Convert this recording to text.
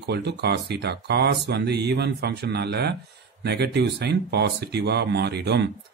Equal to cos theta. Cos வந்து even ஃபங்க்ஷனால negative sign பாசிட்டிவா மாறிடும்.